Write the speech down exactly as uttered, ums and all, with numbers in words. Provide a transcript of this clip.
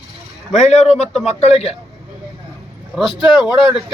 ಮಹಿಳೆಯರು ಮತ್ತು ಮಕ್ಕಳಿಗೆ ರಸ್ತೆ ಓಡಾಡಲಿಕ್ಕೆ.